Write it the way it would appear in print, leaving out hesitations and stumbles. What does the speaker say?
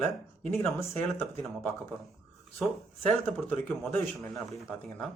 இன்றைக்கி நம்ம சேலத்தை பற்றி நம்ம பார்க்க போகிறோம். ஸோ சேலத்தை பொறுத்த வரைக்கும் மொதல் விஷயம் என்ன அப்படின்னு பார்த்தீங்கன்னா,